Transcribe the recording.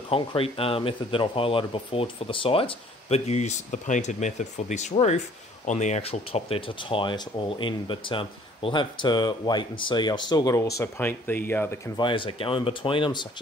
Concrete method that I've highlighted before for the sides, but use the painted method for this roof on the actual top there to tie it all in. But we'll have to wait and see. I've still got to also paint the conveyors that go in between them, such